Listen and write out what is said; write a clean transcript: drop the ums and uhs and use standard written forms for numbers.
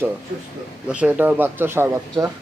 সুস্থ। দর্শক, এটা বাচ্চা, ষাঁড় বাচ্চা।